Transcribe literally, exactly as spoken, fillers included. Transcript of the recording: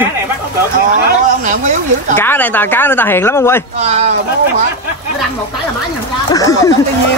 Này bắt không được. Ông này ông yếu dữ trời. Cá này ta cá này ta hiền lắm ông ơi. À, mô hả? Nó đăng một cái là má nhà không ra.